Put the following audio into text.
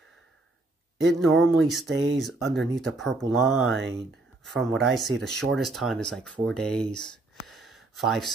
It normally stays underneath the purple line. From what I see, the shortest time is like 4 days, 5,